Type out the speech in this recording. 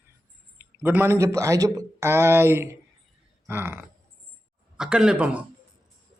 Good morning చెప్పు, hi చెప్పు, hi. అక్కడ లేపమ్మా.